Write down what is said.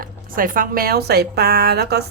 ใส่ฟักแม้ว ใส่ปลา แล้วก็